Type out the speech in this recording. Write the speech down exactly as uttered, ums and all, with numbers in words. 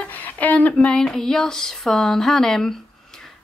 En mijn jas van H en M.